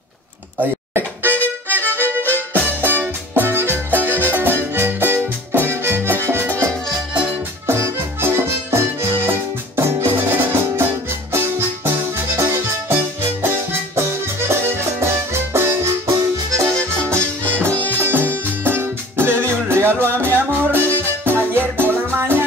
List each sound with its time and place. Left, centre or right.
0.6 s music: right
2.2 s music: left
2.8 s music: right
7.6 s music: right
16.7 s music: centre
18.0 s music: right